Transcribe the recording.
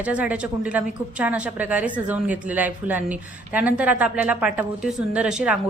झाडाच्या कुंडीला मी खूप छान अशा प्रकारे सजवून घेतलेलं आहे फुलांनी. त्यानंतर आता आपल्याला पाटाभोवती सुंदर अशी रांगोळी.